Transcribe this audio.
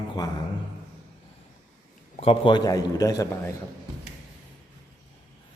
ขวาง ครอบครัวใหญ่อยู่ได้สบายครับ